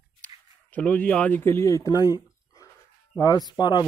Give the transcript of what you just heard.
चलो जी, आज के लिए इतना ही बस। पारा।